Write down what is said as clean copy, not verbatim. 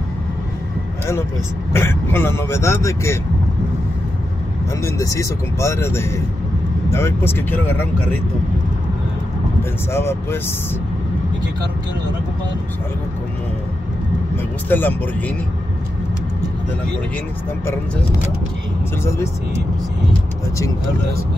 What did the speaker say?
Bueno, pues con la novedad de que ando indeciso, compadre, de... Ya ves, pues que quiero agarrar un carrito. Pensaba, pues... ¿Y qué carro quieres agarrar, compadre? Pues algo como... Me gusta el Lamborghini. De Lamborghini, están perrones esos, ¿no? Sí. ¿Sí los has visto? Sí, pues sí. Está chingón.